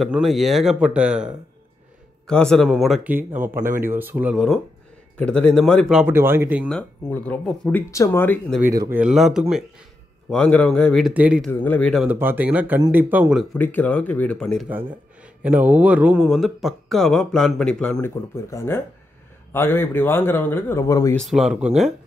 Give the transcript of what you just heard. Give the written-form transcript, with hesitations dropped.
கட்டணும்னா ஏகப்பட்ட காசை நம்ம முடக்கி நம்ம பண்ண வேண்டிய ஒரு சூழல் வரும். கிட்டத்தட்ட இந்த மாதிரி ப்ராப்பர்ட்டி வாங்கிட்டிங்கன்னா உங்களுக்கு ரொம்ப பிடிச்ச மாதிரி இந்த வீடு இருக்கும். எல்லாத்துக்குமே வாங்குறவங்க வீடு தேடிட்டு இருக்கவங்கள வீடை வந்து பார்த்தீங்கன்னா கண்டிப்பாக உங்களுக்கு பிடிக்கிற அளவுக்கு வீடு பண்ணியிருக்காங்க. ஏன்னா ஒவ்வொரு ரூமும் வந்து பக்காவாக பிளான் பண்ணி கொண்டு போயிருக்காங்க. ஆகவே இப்படி வாங்குறவங்களுக்கு ரொம்ப ரொம்ப யூஸ்ஃபுல்லாக இருக்குங்க.